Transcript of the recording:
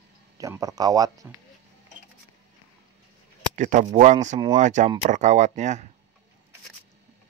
Jumper kawat. Kita buang semua jumper kawatnya.